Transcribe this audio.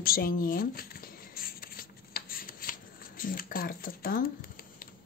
Значение на картата.